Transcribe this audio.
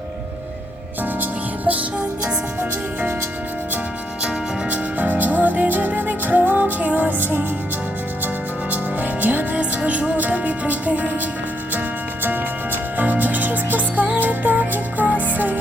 Моє бажання зупини один єдиний крок і осінь. Я не скажу тобі прийти, дощ розпускає довгі коси.